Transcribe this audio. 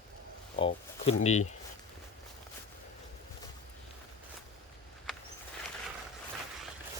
ออกขึ้นดี